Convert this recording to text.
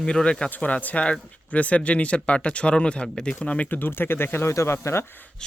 মিররের কাজ করা আছে। আর ড্রেসের যে নিচের পার্টটা ছড়ানো থাকবে। দেখুন, আমি একটু দূর থেকে দেখালে হয়তো আপনারা।